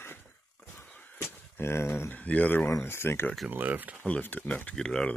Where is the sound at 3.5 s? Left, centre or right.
Right.